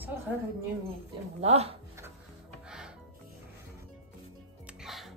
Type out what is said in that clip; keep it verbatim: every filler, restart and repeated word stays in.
찰 가라 가라 ཉོ ལ.